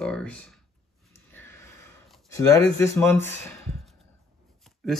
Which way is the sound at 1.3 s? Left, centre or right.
Centre.